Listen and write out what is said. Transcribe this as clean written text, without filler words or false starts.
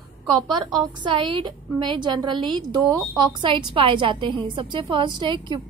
Copper oxide में generally दो oxides पाए जाते हैं। सबसे फर्स्ट है।